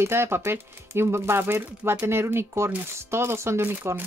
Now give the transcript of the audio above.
De papel y va a tener unicornios. Todos son de unicornios.